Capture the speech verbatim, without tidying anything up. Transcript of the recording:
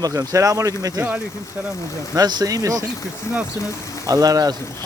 Bakalım. Selamünaleyküm Metin. Ve aleyküm selam hocam. Nasılsın, iyi misin? Çok şükür. Siz nasılsınız? Allah razı olsun.